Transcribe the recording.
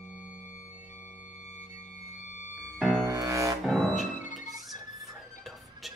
Jack is afraid of.